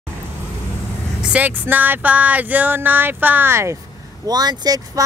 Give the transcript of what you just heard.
695 095 165.